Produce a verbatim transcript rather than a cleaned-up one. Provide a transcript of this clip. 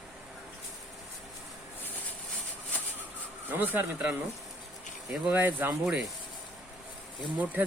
नमस्कार मित्रांनो, हे बघा, हे जांभूळ आहे. हे मोठ्या.